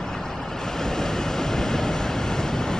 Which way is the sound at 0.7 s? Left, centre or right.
Centre.